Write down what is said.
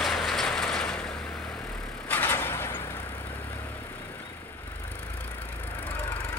(no speech)